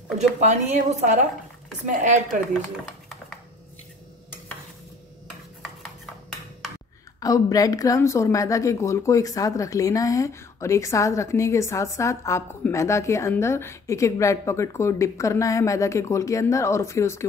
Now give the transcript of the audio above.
और जो पानी है वो सारा इसमें ऐड कर दीजिए। अब ब्रेड क्रम्स और मैदा के घोल को एक साथ रख लेना है और एक साथ रखने के साथ साथ आपको मैदा के अंदर एक एक ब्रेड पॉकेट को डिप करना है मैदा के घोल के अंदर और फिर उसके।